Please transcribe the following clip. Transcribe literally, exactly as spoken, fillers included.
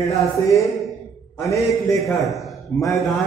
से अनेक लेखक मैदान।